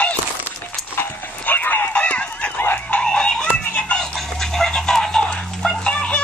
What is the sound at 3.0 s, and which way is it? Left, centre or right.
Music, centre.